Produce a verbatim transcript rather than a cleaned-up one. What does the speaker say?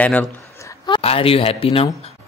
Channel. Are you happy now?